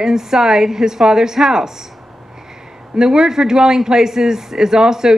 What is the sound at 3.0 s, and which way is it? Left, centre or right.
A man's voice, right.